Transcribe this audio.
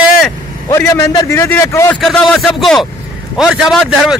हैं और ये महेंद्र धीरे धीरे क्रॉस करता हुआ सबको। और शाबाश।